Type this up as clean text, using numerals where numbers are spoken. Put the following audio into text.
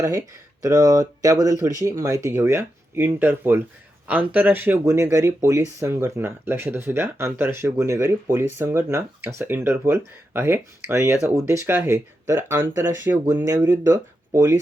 आहे. तर त्याबद्दल थोडीशी माहिती घेऊया. इंटरपोल, आंतरराष्ट्रीय गुन्हेगारी पोलीस संघटना. लक्षात असू द्या, आंतरराष्ट्रीय गुन्हेगारी पोलीस संघटना असं इंटरपोल आहे. आणि याचा उद्देश काय आहे? तर आंतरराष्ट्रीय गुन्ह्याविरुद्ध पोलीस.